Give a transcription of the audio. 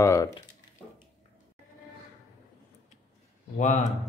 One.